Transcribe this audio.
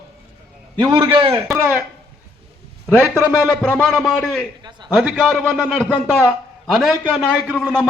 ಇವ್ರಿಗೆ ರೈತರ ಮೇಲೆ ಪ್ರಮಾಣ ಮಾಡಿ ಅಧಿಕಾರವನ್ನ ನಡೆಸಿದಂತ ಅನೇಕ ನಾಯಕರುಗಳು ನಮ್ಮ.